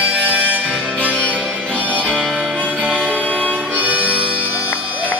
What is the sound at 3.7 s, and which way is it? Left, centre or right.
Harmonica, right.